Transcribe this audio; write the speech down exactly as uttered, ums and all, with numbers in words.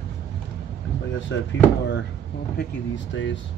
Like I said, people are a little picky these days.